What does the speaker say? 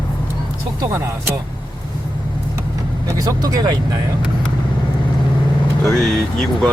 속도가 나와서 여기 속도계가 있나요? 여기 이 구간.